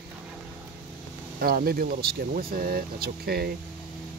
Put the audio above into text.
Maybe a little skin with it. That's okay.